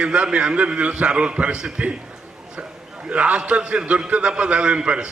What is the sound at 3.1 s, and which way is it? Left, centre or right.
A man's voice, right.